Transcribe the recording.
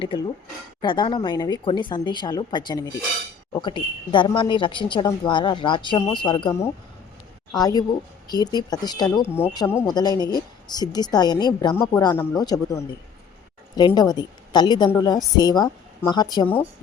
చరిత్రలు ప్రధానమైనవి కొన్ని సందేశాలు 18. 1. ధర్మాన్ని రక్షించడం ద్వారా రాజ్యము, స్వర్గము, ఆయువు, కీర్తి ప్రతిష్టలు, మోక్షము మొదలైనవి సిద్ధిస్తాయని బ్రహ్మపురాణంలో చెబుతోంది. రెండవది, తల్లిదండ్రుల సేవ మహత్యము.